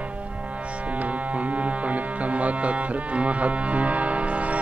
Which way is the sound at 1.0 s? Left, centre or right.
Right.